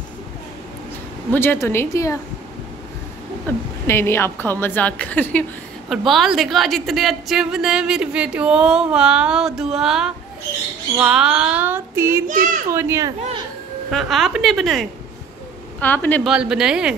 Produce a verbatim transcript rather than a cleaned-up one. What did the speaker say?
मुझे तो नहीं दिया। अब नहीं नहीं, आप खाओ, मजाक कर रही हूँ। और बाल देखो, आज इतने अच्छे बनाए मेरी बेटी। ओ वाह दुआ, वाह, तीन तीन पोनियाँ। हाँ, आपने बनाए, आपने बाल बनाए हैं।